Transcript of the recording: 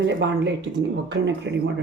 ಬಾಣಲೆ ಇಟ್ಟಿದ್ದೀನಿ, ಒಗ್ಗರಣೆಗೆ ರೆಡಿ ಮಾಡೋಣ.